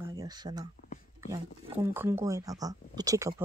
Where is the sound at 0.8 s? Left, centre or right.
Left.